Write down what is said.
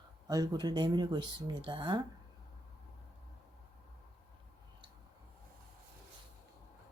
얼굴을 내밀고 있습니다.